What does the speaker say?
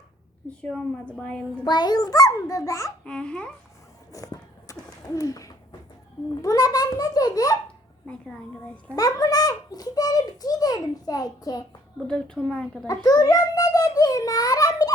Bir şey olmadı, bayıldım. Bayıldım da ben. Hı. Buna ben ne dedim? Bakın arkadaşlar. Ben buna iki tane bir şey dedim sanki. Bu da Tuna arkadaşlar. Hatırlıyorum ne dediğimi. Öğren.